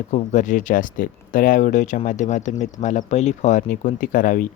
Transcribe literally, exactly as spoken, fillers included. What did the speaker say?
खूप गरजेचे असते. तर या व्हिडिओच्या माध्यमातून मी तुम्हाला पहिली फवारणी कोणती करावी.